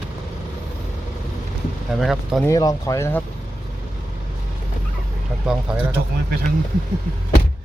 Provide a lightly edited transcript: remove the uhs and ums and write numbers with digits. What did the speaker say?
เห็นไหมครับ ตอนนี้ลองถอยนะครับ ลองถอยแล้วครับ จกมันไปทาง